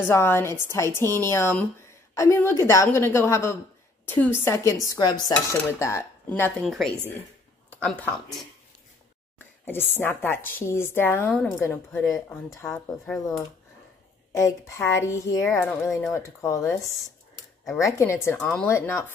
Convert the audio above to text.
Amazon, it's titanium. I mean, look at that. I'm gonna go have a 2-second scrub session with that. Nothing crazy. I'm pumped. I just snapped that cheese down. I'm gonna put it on top of her little egg patty here. I don't really know what to call this. I reckon it's an omelet, not